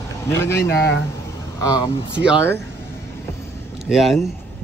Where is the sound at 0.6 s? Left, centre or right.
Left.